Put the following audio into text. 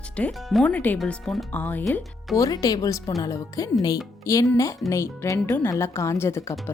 வச்சுட்டு 3 table spoon oil, 1 table spoon அளவுக்கு நெய். எண்ணெய் நெய் ரெண்டும் நல்லா காஞ்சதுக்கப்புறம்.